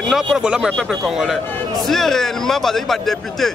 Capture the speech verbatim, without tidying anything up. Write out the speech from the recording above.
Non, mpona bolamu ya peuple congolais. Si réellement bazali badéputé.